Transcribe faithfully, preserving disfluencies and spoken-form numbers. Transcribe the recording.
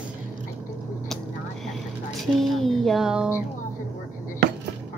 Tea, y'all.